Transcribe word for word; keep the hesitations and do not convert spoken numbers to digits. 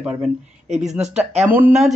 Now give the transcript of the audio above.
পারবেন। এই বিজনেসটা এমন না।